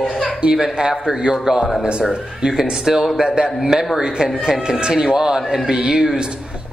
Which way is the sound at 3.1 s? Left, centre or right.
Right.